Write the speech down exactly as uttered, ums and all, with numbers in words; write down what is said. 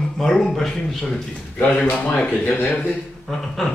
Marun Bashkimin Sovjetik. Grazhi Mamaja ke qenë herë ti?